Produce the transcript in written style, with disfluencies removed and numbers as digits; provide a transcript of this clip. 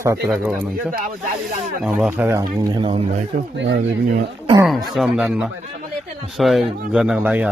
सत्रको हुनुहुन्छ, भर्खरै हङकङदेखि आउनुभएको। उहाँले पनि श्रमदानमा सहयोग गर्नको लागि।